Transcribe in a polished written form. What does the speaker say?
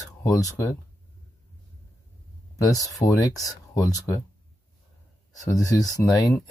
Whole square plus 4x whole square. So this is 9.